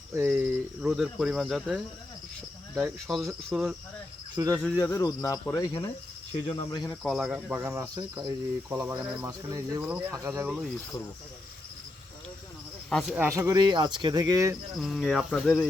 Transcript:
এই রোদের পরিমাণ যাতে সোজাসুজি যাতে রোদ না পড়ে এখানে, সেই জন্য আমরা এখানে কলা বাগান আছে, এই কলা বাগানের মাঝখানে এরিয়াগুলো ফাঁকা জায়গাগুলো ইউজ করব। আশা করি আজকে থেকে আপনাদের।